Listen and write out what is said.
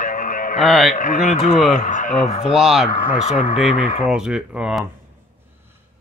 All right, we're gonna do a vlog. My son Damien calls it.